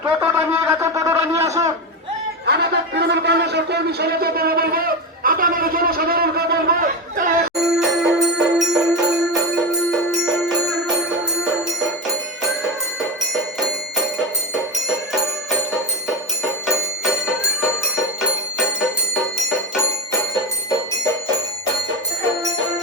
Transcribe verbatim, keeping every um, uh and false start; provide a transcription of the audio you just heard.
টোটোটা নিয়ে গেছে, টোটোটা নিয়ে আসুন। আমাদের তৃণমূল কংগ্রেসের কর্মী সমর্থকদের বলবো, আপনাদের জনসাধারণকে বলবো।